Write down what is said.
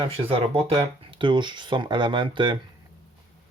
Się za robotę. Tu już są elementy.